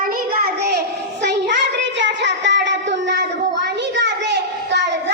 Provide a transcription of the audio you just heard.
गाजे, सह्याद्रीच्या छाताडातून नाद भवानी गाजे. काळजा.